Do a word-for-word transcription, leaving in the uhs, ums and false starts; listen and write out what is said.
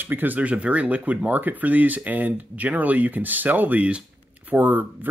Because there's a very liquid market for these, and generally you can sell these for